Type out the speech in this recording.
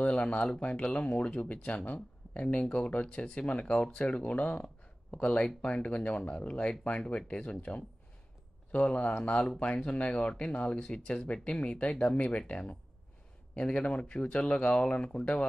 ఇలా 4 పాయింట్లలో 3 చూపించాను. అండ్ ఇంకొకటి వచ్చేసి మనకి అవుట్ సైడ్ కూడా ఒక లైట్ పాయింట్ కొంచెం ఉన్నారు, లైట్ పాయింట్ పెట్టేసి ఉంచాం. సో అలా 4 పాయింట్స్ ఉన్నాయి కాబట్టి 4 స్విచ్చెస్ పెట్టి మిగతా డమ్మీ పెట్టాను. ఎందుకంటే మనకు ఫ్యూచర్లో కావాలనుకుంటే.